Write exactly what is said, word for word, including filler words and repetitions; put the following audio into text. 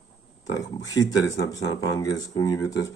Tak, heater jest napisane po angielsku, niby to jest.